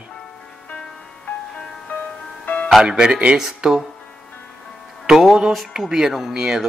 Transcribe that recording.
Al ver esto, todos tuvieron miedo.